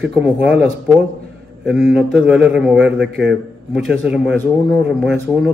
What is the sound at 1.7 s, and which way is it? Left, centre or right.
A man's voice, centre.